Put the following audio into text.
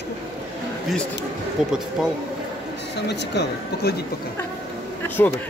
Піст, попит впав. Саме цікаве, покладіть поки. Що таке?